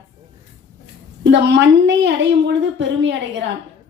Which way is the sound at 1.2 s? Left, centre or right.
Right.